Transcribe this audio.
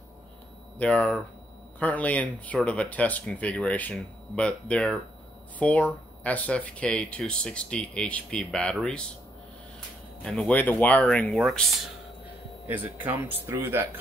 They are currently in sort of a test configuration, but they're four SFK 260 HP batteries. And the way the wiring works is it comes through that